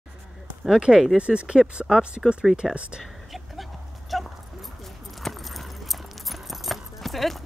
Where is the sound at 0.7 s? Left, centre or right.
Centre.